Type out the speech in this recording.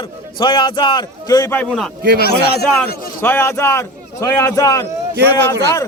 6000 কেউই পাইব না। 6000, 6000, 6000, 6000।